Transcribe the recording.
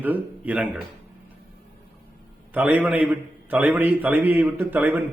இரங்கல். தலைவியை விட்டு தலைவன்.